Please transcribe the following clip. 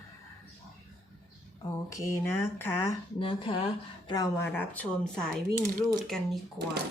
โอเคนะคะ เรามารับชมสายวิ่งรูดกันดีกว่า